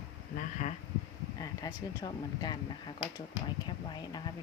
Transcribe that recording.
นะคะ ถ้าชื่นชอบเหมือนกันนะคะ ก็จดไว้แคปไว้นะคะ